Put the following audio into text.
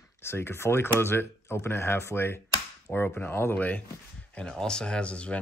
So you can fully close it, open it halfway, or open it all the way. And it also has this vent.